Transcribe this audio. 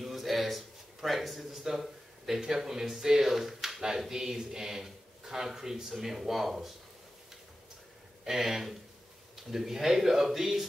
Used as practices and stuff, they kept them in cells like these in concrete cement walls. And the behavior of these